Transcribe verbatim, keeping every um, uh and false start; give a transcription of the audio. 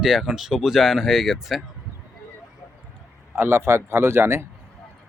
এখন সবুজায়ন হয়ে গেছে। আল্লাহ পাক ভালো জানে।